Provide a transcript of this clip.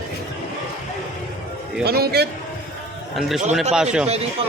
Yun. Panungkit. Andres Bonifacio. Pwedeng pang